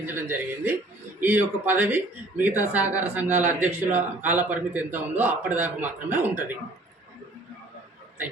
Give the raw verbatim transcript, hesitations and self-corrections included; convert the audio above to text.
జరిగింది. ఈ యొక్క పదవి మిగతా సహకార సంఘాల అధ్యక్షుల కాల పరిమితి ఎంత ఉందో అప్పటిదాకా మాత్రమే ఉంటుంది.